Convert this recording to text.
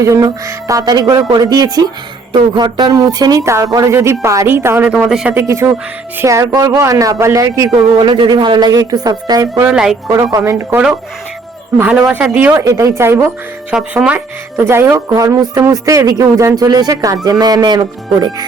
জন্য তাড়াতাড়ি করে করে দিয়েছি। তো ঘরটার মুছে নিই, তারপরে যদি পারি তাহলে তোমাদের সাথে কিছু শেয়ার করব, আর না পারলে আর কি করবো বলো। যদি ভালো লাগে একটু সাবস্ক্রাইব করো, লাইক করো, কমেন্ট করো, ভালোবাসা দিও, এটাই চাইবো সব সময়। তো যাই হোক, ঘর মুছতে মুছতে এদিকে উজান চলে এসে কাঁদছে ম্যাঁ ম্যাঁ করে।